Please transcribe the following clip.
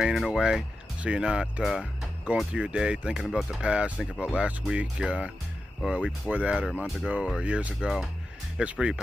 In a way, so you're not going through your day thinking about the past, thinking about last week, or a week before that, or a month ago, or years ago. It's pretty